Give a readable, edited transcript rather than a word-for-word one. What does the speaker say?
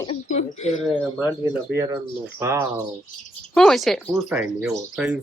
અત્યારે માંડવીના બિયારણનો ભાવ શું છે? પૂછાય ને એવો થઈ.